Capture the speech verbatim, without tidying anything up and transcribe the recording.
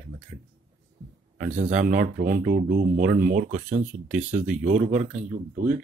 Method. And since I am not prone to do more and more questions, so this is the your work and you do it.